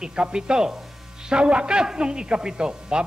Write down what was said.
Ikapito. Sa wakas ng ikapito,